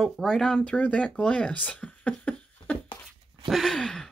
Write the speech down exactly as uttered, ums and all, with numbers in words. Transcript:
Right on through that glass.